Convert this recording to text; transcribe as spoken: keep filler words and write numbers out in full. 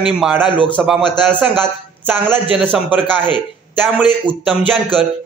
आणि माढा लोकसभा मतदारसंघात चांगला जनसंपर्क आहे, त्यामुळे उत्तम जानकर.